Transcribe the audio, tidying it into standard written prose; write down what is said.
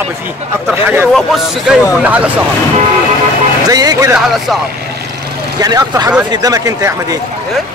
فيه أكتر حاجة؟ هو بص جاي كل حاجة صعبة. كل زي إيه كده؟ حاجة صعبة. يعني أكتر حاجة وقفت قدامك انت يا أحمد إيه؟ إيه؟